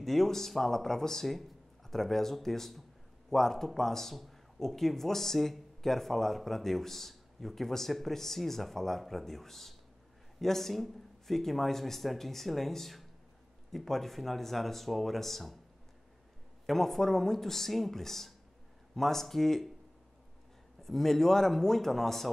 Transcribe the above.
Deus fala para você, através do texto. Quarto passo, o que você quer falar para Deus e o que você precisa falar para Deus. E assim, fique mais um instante em silêncio e pode finalizar a sua oração. É uma forma muito simples, mas que melhora muito a nossa